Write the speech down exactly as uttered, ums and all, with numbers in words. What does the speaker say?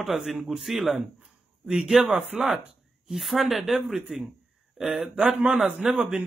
In Gusiiland. He gave a flat. He funded everything. Uh, that man has never been.